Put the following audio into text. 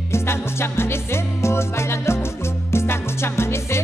Esta noche amanecemos bailando cumbión. Esta noche amanecemos.